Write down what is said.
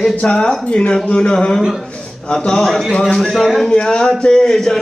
चापि न पुनः अतः त्वं संयाचे।